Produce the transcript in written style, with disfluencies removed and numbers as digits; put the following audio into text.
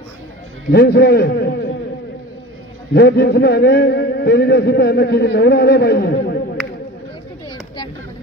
Jeans वाले जो jeans में है तेरी जैसी पहन रखी थी नौरा आ भाई।